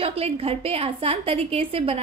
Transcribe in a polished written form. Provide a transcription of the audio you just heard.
Chocolate घर पे आसान तरीके से बना।